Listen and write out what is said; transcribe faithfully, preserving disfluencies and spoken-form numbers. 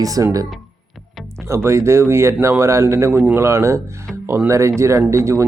ഉണ്ട്. അപ്പോൾ ഇത് വിയറ്റ്നാം വരാലിന്റെ കുഞ്ഞുങ്ങളാണ്. ഒന്നര ഇഞ്ച്, രണ്ട് ഇഞ്ച്.